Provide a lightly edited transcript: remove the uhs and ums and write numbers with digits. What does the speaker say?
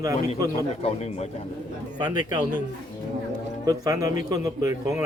ว่ามีคนมา 91 เหมือนกัน ฝันได้ 91 เพิ่นฝันว่ามีคนมาเปิดของ